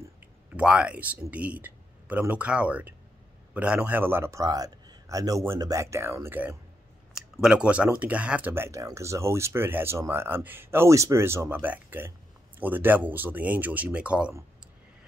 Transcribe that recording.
Wise, indeed. But I'm no coward. But I don't have a lot of pride. I know when to back down, okay? But of course, I don't think I have to back down because the Holy Spirit has on my, the Holy Spirit is on my back, okay? Or the devils or the angels, you may call them.